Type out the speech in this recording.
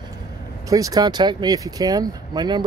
Please contact me if you can. My number